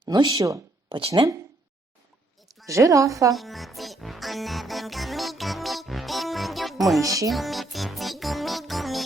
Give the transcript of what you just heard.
Ну що, почнемо? Жирафа, миші.